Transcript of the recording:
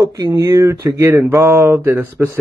You to get involved in a specific